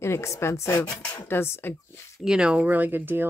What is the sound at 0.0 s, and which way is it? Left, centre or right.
Speech, left.